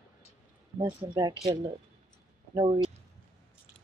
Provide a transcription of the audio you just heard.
Nothing back here, look. No.